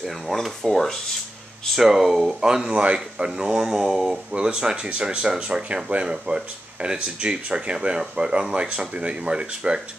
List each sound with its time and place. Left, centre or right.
0.0 s speech: centre
1.8 s speech: centre
2.7 s speech: right
3.3 s speech: centre